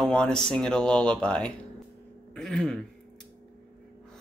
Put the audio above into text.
Want to sing it a lullaby.